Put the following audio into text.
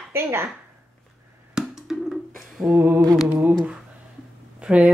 Tenga.